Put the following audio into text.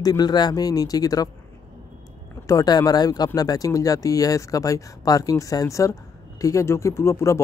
मिल रहा है हमें नीचे की तरफ। टोयोटा MRI का अपना बैचिंग मिल जाती है। इसका भाई पार्किंग सेंसर, ठीक है, जो कि पूरा पूरा।